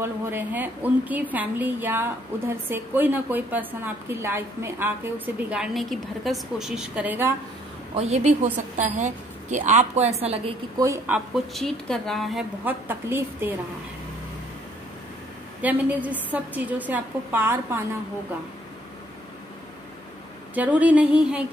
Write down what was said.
हो रहे हैं, उनकी फैमिली या उधर से कोई ना कोई पर्सन आपकी लाइफ में आके उसे बिगाड़ने की भरकस कोशिश करेगा। और ये भी हो सकता है कि आपको ऐसा लगे कि कोई आपको चीट कर रहा है, बहुत तकलीफ दे रहा है। जेमिनी, इस सब चीज़ों से आपको पार पाना होगा। जरूरी नहीं है।